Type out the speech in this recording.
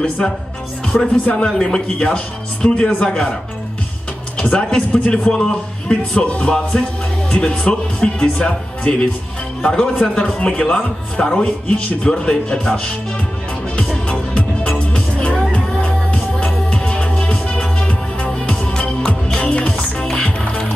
Профессиональный макияж, студия «Загара». Запись по телефону 520 959. Торговый центр «Магеллан», второй и четвертый этаж.